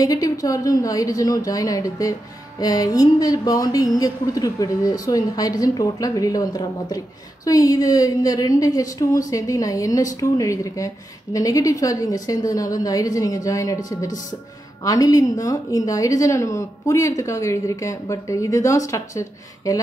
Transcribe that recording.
Negative சார்ஜும் இந்த ஹைட்ரஜனும் join ஆகிடுது. இந்த பாண்டு இங்கே கொடுத்துட்டு போயிடுது. ஸோ இந்த ஹைட்ரஜன் டோட்டலாக வெளியில் வந்துடுற மாதிரி. ஸோ இது இந்த ரெண்டு H2வும் சேர்ந்து நான் NH2ன்னு எழுதியிருக்கேன். இந்த நெகட்டிவ் சார்ஜ் இங்கே சேர்ந்ததுனால இந்த ஹைட்ரஜன் இங்கே ஜாயின் ஆகிடுச்சு. That is aniline தான். இந்த ஹைட்ரஜனை நம்ம புரியறதுக்காக எழுதியிருக்கேன். பட் இதுதான் ஸ்ட்ரக்சர். எல்லா.